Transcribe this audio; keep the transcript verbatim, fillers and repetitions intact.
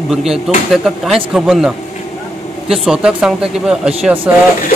भुरगे तो ताका कांयच खबर ना. ते स्वताक सांगता की बाबा अशें आसा.